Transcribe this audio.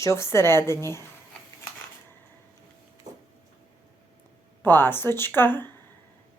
Що всередині? Пасочка.